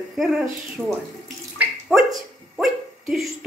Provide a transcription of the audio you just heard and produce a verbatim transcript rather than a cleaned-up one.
Хорошо. Ой, ой, ты что?